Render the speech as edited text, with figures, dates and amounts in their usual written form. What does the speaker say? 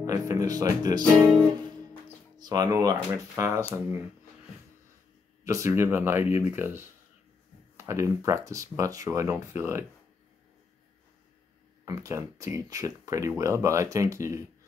I finished like this. So I know I went fast, and just to give an idea, because I didn't practice much, so I don't feel like I can teach it pretty well, but I think you